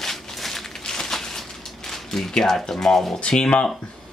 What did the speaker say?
We got the Marvel Team Up.